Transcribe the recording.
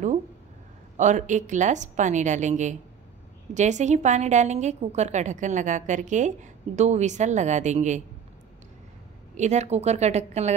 और 1 गिलास पानी डालेंगे। जैसे ही पानी डालेंगे कुकर का ढक्कन लगा करके 2 विसल लगा देंगे। इधर कुकर का ढक्कन लगा।